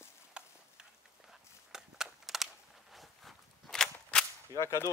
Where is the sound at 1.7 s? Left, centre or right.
Centre.